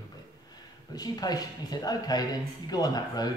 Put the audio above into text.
Bit. But she patiently said, okay then, you go on that road.